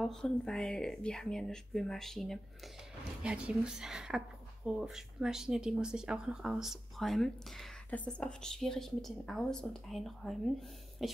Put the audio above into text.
Weil wir haben ja eine Spülmaschine. Ja, die muss, apropos Spülmaschine, die muss ich auch noch ausräumen. Das ist oft schwierig mit den Aus- und Einräumen. Ich